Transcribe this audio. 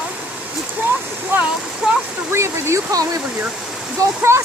You cross the plow, across the river, the Yukon River here. You go across.